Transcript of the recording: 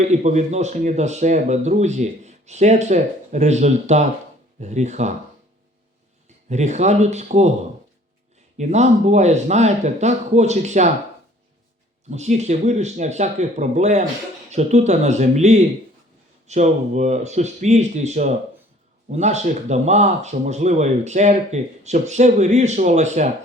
І по відношенню до себе. Друзі, все це результат гріха. Гріха людського. І нам буває, знаєте, так хочеться усі ці вирішення всяких проблем, що тут на землі, що в суспільстві, що у наших домах, що, можливо, і в церкві, щоб все вирішувалося.